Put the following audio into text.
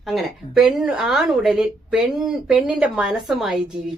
അങ്ങനെ ആണുടലിൽ പെണ്ണിന്റെ മനസ്സുമായി ജീവിക്കും.